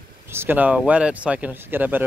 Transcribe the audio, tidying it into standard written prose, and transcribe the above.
Just gonna wet it so I can get a better